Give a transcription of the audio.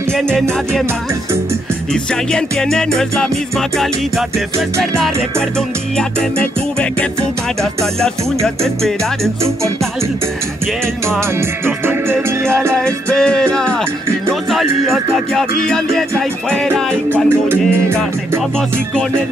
Tiene nadie más. Y si alguien tiene, no es la misma calidad, eso es verdad. Recuerdo un día que me tuve que fumar hasta las uñas de esperar en su portal. Y el man nos mantenía a la espera y no salía hasta que habían 10 ahí fuera. Y cuando llega, como si con el